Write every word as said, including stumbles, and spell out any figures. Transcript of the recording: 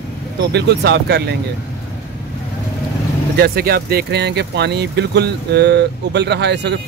तो बिल्कुल साफ़ कर लेंगे। तो जैसे कि आप देख रहे हैं कि पानी बिल्कुल उबल रहा है इस वक्त।